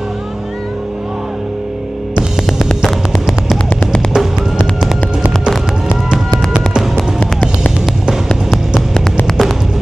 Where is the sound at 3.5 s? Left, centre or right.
Centre.